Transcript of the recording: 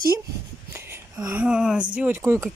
Сделать кое-какие.